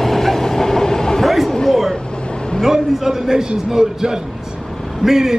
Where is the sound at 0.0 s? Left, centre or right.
Centre.